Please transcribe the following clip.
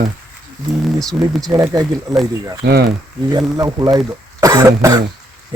ಇದು ಹಿಂಗೆ ಸುಳಿ ಬಿಚ್ಕೊಳಕ್ಕಾಗಿಲ್ಲ ಇದೀಗ. ಇವೆಲ್ಲ ಹುಳ ಇದು.